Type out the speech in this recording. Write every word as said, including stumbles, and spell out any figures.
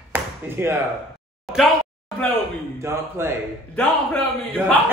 Yeah. Don't play with me. Don't play. Don't play with me. If I